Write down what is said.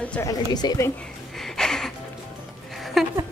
Are energy saving.